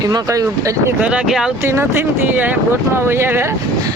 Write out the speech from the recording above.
એમાં કઈ એટલી ઘરાકી આવતી નથી ને તે અહીંયા બોટમાં વૈયા ગયા.